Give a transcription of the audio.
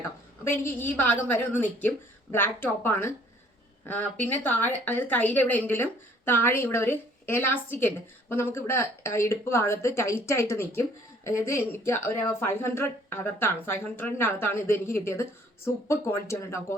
അപ്പോൾ എനിക്ക് ഈ ഭാഗം വരെ ഒന്ന് നിൽക്കും. ബ്ലാക്ക് ടോപ്പാണ്. പിന്നെ താഴെ, അതായത് കയ്യിലെ ഇവിടെ എൻഡിലും താഴെ ഇവിടെ ഒരു എലാസ്റ്റിക് ഉണ്ട്. അപ്പോൾ നമുക്കിവിടെ ഇടുപ്പ് ഭാഗത്ത് ടൈറ്റായിട്ട് നിൽക്കും. അതായത് എനിക്ക് ഒരു 500 അകത്താണ്, 500-നകത്താണ് ഇത് എനിക്ക് കിട്ടിയത്. സൂപ്പർ ക്വാളിറ്റി ആണ് കേട്ടോ.